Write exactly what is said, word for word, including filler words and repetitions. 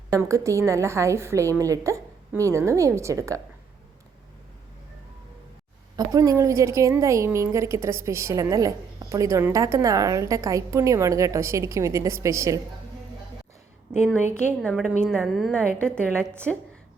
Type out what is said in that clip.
നമുക്ക് തീ നല്ല ഹൈ ഫ്ലെയിമിലിട്ട് മീനൊന്ന് വേവിച്ചെടുക്കാം. അപ്പോൾ നിങ്ങൾ വിചാരിക്കും, എന്താ ഈ മീൻകറിക്ക് ഇത്ര സ്പെഷ്യൽ എന്നല്ലേ? അപ്പോൾ ഇതുണ്ടാക്കുന്ന ആളുടെ കൈപ്പുണ്യമാണ് കേട്ടോ ശരിക്കും ഇതിന്റെ സ്പെഷ്യൽ. ഇതേ നോക്കിയേ, നമ്മുടെ മീൻ നന്നായിട്ട് തിളച്ച്.